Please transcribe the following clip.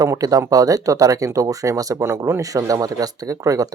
মোটামুটি দাম পাওয়া যায়, তো তারা কিন্তু অবশ্যই এই মাছের পোনাগুলো নিঃসন্দেহে আমাদের কাছ থেকে ক্রয় করতে।